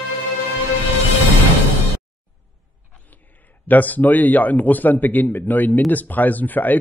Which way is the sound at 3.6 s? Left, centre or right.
Left.